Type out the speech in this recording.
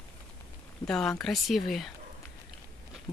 Да, красивые.